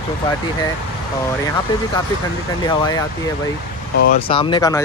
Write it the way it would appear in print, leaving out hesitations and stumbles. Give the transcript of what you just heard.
चौपाटी है और यहाँ पे भी काफ़ी ठंडी ठंडी हवाएं आती है भाई। और सामने का नज़ारा।